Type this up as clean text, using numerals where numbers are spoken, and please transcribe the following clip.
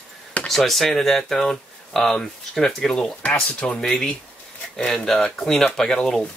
So I sanded that down. Just gonna have to get a little acetone maybe and clean up. I got a little